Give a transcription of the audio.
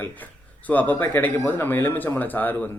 So அப்பப்போ கிடைக்கும் போது நம்ம எலுமிச்சம்பழம் சாறு வந்து.